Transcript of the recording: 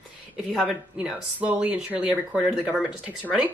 If you have it, slowly and surely every quarter, the government just takes your money.